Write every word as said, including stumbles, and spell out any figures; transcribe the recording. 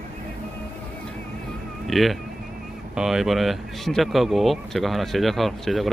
예, 아, 이번에 신작 가곡 제가 하나 제작, 제작을.